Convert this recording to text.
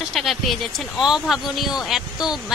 টাকায় পেয়ে যাচ্ছেন। অভাবনীয়, এত।